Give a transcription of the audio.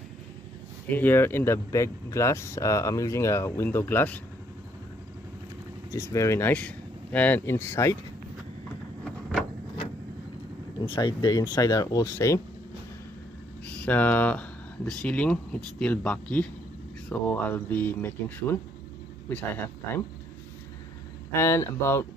Here in the back glass, I'm using a window glass. It is very nice. And inside the inside are all same. So the ceiling, it's still bucky, so I'll be making soon, which I have time. And about